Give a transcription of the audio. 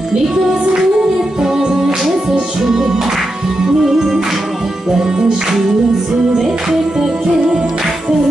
Because 濡れた眼差しに私は全てかけた。